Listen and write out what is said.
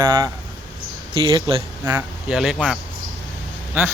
TX เลยนะฮะเกียร์เล็กมาก นะ